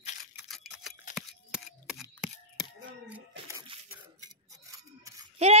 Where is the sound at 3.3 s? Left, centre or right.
Right.